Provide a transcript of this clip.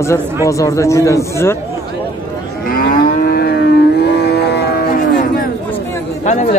Hozir bozorda juda zo'r. Qani.